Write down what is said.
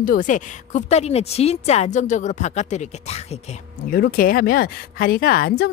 옷에 굽다리는 진짜 안정적으로 바깥으로 이렇게 딱 이렇게 이렇게 하면 다리가 안정.